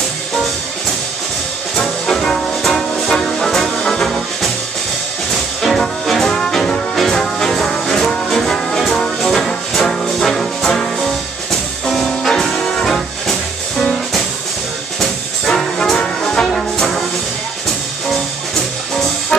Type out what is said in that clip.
(no speech)